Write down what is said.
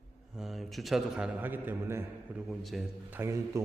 주차도 가능하기 때문에, 그리고 이제 당연히 또.